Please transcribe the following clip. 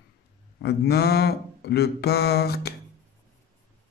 عندنا le parc.